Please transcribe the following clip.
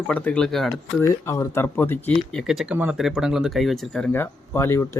படத்துகளுக்கு அடுத்தது அவர் தற்போதைக்கு எக்கச்சக்கமான திரைப்படங்கள் வந்து கை வச்சிருக்காருங்க. பாலிவுட்.